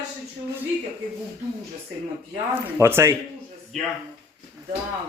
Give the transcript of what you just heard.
Перший чоловік, який був дуже сильно п'яний. Оцей? Дуже сильно. Я? Да.